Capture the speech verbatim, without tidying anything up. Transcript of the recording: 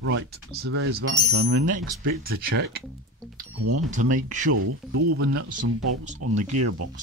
Right, so there's that done. The next bit to check, I want to make sure all the nuts and bolts on the gearbox.